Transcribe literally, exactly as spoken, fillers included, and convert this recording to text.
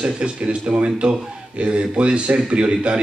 Ejes que en este momento eh, pueden ser prioritarios.